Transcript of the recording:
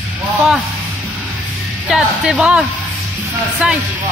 3, 4, tes bras. 5.